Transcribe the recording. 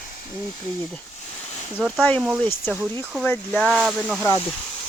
Він приїде. Згортаємо листя горіхове для винограду.